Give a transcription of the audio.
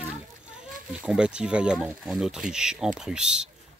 Il combattit vaillamment en Autriche, en Prusse.